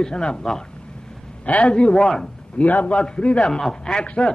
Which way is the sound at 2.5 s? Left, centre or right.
Left.